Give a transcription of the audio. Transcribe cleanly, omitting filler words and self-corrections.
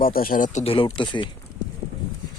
বাতাস আর এত ধুলো উঠতেছে।